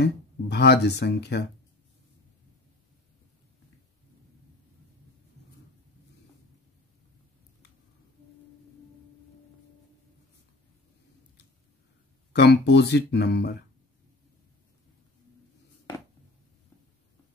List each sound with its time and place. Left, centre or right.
0.0 s speech: left
12.3 s speech: left